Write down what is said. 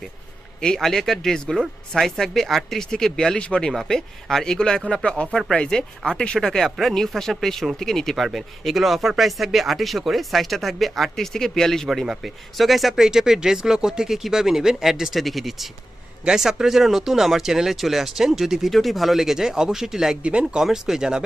এই আলিয়া কাট ড্রেসগুলোর সাইজ থাকবে 38 থেকে 42 বডি মাপে। আর এগুলো এখন আপনারা অফার প্রাইসে 2800 টাকায় আপনারা new fashion place showroom থেকে নিতে পারবেন। এগুলো অফার প্রাইস থাকবে 2800 করে, সাইজটা থাকবে 38 থেকে 42 বডি মাপে। সো গাইস, আপনারা এই টাইপের ড্রেসগুলো কোথেকে কীভাবে নেবেন অ্যাড্রেসটা দেখিয়ে দিচ্ছি। গাইস, আপনারা যারা নতুন আমার চ্যানেলে চলে আসছেন, যদি ভিডিওটি ভালো লেগে যায় অবশ্যই একটি লাইক দিবেন, কমেন্টস করে জানাবেন।